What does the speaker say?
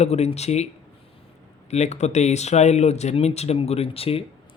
గురించి, లేకపోతే ఇశ్రాయేల్లో జన్మించడం గురించి.